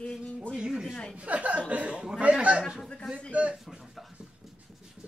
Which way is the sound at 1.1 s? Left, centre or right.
Right.